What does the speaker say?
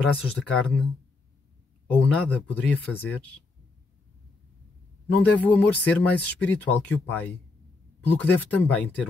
Braços de carne, ou nada poderia fazer? Não deve o amor ser mais espiritual que o Pai, pelo que deve também ter.